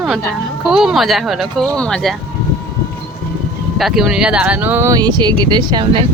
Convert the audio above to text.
খুব মজা হলো, খুব মজা। কাকিমুনিরা দাঁড়ানো এই সেই গেটের সামনে।